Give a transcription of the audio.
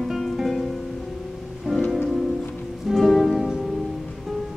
(no speech)